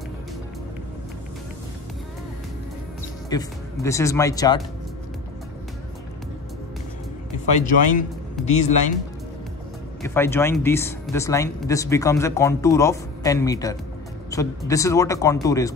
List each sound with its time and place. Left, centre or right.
3.3 s speech: centre
7.4 s speech: centre
10.0 s speech: centre